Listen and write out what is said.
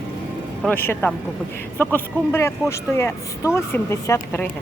Проще там купити. Соко скумбрія коштує 173 гривні.